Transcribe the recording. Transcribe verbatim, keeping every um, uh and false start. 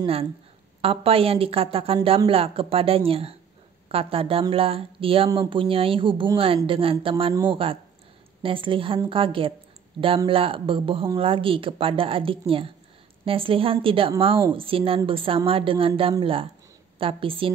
Apa yang dikatakan Damla kepadanya? Kata Damla, dia mempunyai hubungan dengan teman Murad. Neslihan kaget, Damla berbohong lagi kepada adiknya. Neslihan tidak mau Sinan bersama dengan Damla, tapi Sinan